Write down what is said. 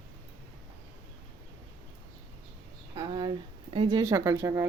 আর এই যে সকাল সকাল।